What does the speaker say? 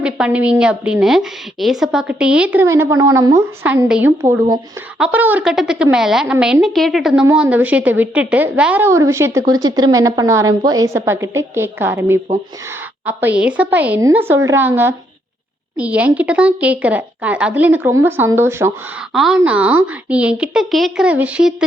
இப்படி பண்ணுவீங்க அப்படின்னு ஏசப்பா கிட்டேயே திரும்ப என்ன பண்ணுவோம், நம்ம சண்டையும் போடுவோம். அப்புறம் ஒரு கட்டத்துக்கு மேலே நம்ம என்ன கேட்டுட்டு இருந்தோமோ அந்த விஷயத்தை விட்டுட்டு வேற ஒரு விஷயத்தை குறித்து திரும்ப என்ன பண்ண ஆரம்பிப்போம், ஏசப்பா கிட்ட கேட்க ஆரம்பிப்போம். அப்போ ஏசப்பா என்ன சொல்கிறாங்க, நீ என்கிட்ட தான் கேட்குற, அதில் எனக்கு ரொம்ப சந்தோஷம். ஆனால் நீ என்கிட்ட கேட்குற விஷயத்துக்கு